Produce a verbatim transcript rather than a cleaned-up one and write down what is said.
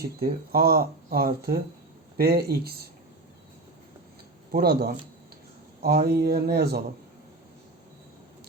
Eşittir A artı B X. Buradan A'yı yerine yazalım.